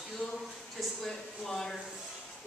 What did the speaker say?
Fuel to split water.